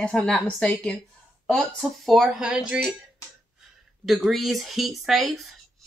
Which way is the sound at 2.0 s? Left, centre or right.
Centre.